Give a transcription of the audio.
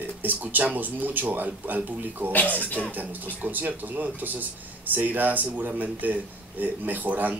Escuchamos mucho al público asistente a nuestros conciertos, ¿no? Entonces se irá seguramente mejorando.